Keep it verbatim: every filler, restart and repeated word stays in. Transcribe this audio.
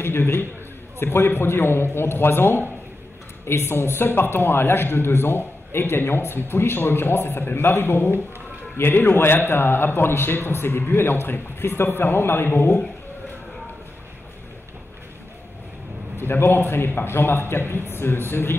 De gris. Ses premiers produits ont, ont trois ans et son seul partant à l'âge de deux ans est gagnant. C'est une pouliche en l'occurrence, elle s'appelle Marie Borou et elle est lauréate à, à Pornichet pour ses débuts. Elle est entraînée par Christophe Ferland. Marie Borou, qui est d'abord entraînée par Jean-Marc Capit, ce, ce gris.